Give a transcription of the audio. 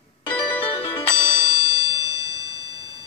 (no speech)